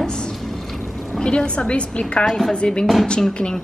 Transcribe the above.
Queria saber explicar e fazer bem bonitinho, que nem